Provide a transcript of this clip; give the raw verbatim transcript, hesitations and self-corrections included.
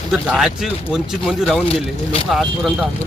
कुठे जायची वंचितमध्ये राहून गेले. हे लोक आजपर्यंत आंदोलन.